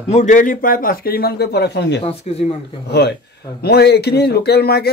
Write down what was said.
মোৰ ডেইলি প্ৰায় 5 কেজিমানকৈ প্ৰডাকশ্যন দিয়ে। 5 কেজিমানকৈ। হয়, মই এইখিনি লোকেল মাৰ্কেট।